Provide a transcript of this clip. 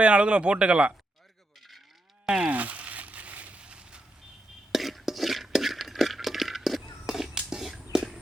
அளவுக்கு நம்ம போட்டுக்கலாம்.